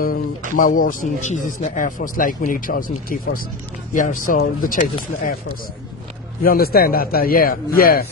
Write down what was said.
My words and cheeses in the Air Force, like when you charge in the T-Force. Yeah, so the chases in the Air Force. You understand that? Yeah.